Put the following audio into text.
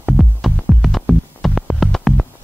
(no speech)